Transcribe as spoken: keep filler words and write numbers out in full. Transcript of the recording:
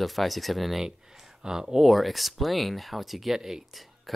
Of five, six, seven, and eight, uh, or explain how to get eight.